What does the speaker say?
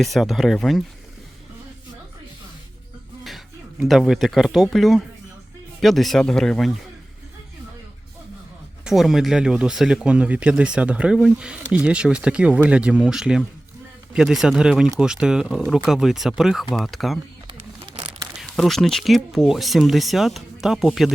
50 гривень. Давити картоплю 50 гривень. Форми для льоду силіконові 50 гривень. І є ще ось такі у вигляді мушлі. 50 гривень коштує рукавиця прихватка. Рушнички по 70 та по 50.